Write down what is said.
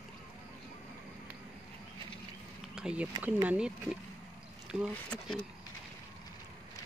ขยับขึ้นมานิดนี่ โอเคจ้ะ